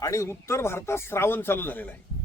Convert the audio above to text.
आणि उत्तर भारतात श्रावण चालू झालेला आहे.